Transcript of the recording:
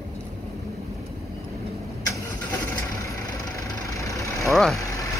All right.